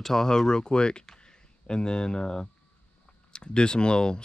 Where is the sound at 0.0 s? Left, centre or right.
Centre.